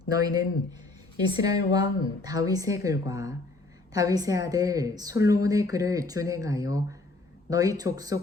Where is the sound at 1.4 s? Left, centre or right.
Centre.